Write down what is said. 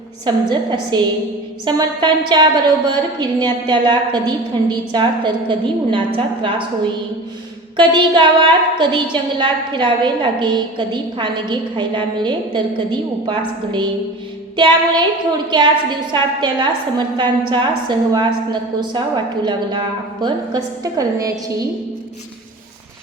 समजत असे. समर्थांच्या बरोबर फिरण्यात त्याला कधी थंडीचा तर कधी उन्हाचा त्रास होई. कधी गावात कधी जंगलात फिरावे लागे. कधी फानगे खायला मिळे तर कधी उपास घडे. त्यामुळे थोडक्याच दिवसात त्याला समर्थांचा सहवास नकोसा वाटू लागला. पण कष्ट करण्याची.